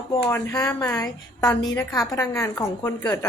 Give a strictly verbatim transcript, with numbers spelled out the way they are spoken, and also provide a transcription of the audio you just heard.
Wands ห้าไม้ ตอนนี้นะคะพลังงานของคนเกิด